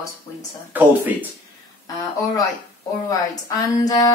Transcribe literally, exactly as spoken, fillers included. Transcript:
Winter. Cold feet. Uh, all right, all right. And uh,